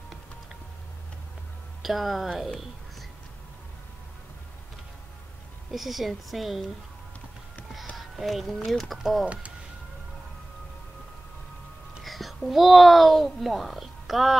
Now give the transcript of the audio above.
Guys, this is insane. Alright, nuke all. Whoa, my god.